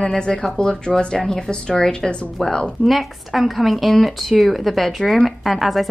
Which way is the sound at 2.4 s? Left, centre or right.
Centre.